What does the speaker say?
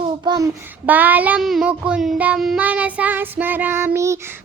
రూపం బాలం ముకుందం మనసా స్మరామి.